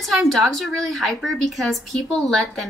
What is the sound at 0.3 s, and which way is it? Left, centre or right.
Speech, centre.